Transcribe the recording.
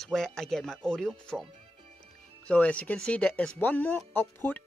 Where I get my audio from. So as you can see, there is one more output.